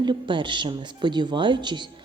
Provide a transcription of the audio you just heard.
Першими, сподіваючись,